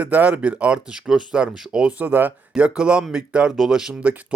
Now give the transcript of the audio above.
Değer bir artış göstermiş olsa da yakılan miktar dolaşımdaki